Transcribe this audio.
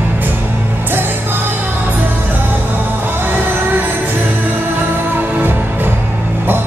Take my arms that I might reach you.